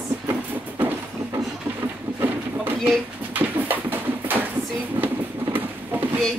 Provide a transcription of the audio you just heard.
Ok. Merci. Ok.